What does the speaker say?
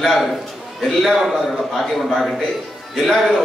എല്ലാവർക്കും അതിനുള്ള ഭാഗ്യമുണ്ടാകട്ടെ. എല്ലാവിധ.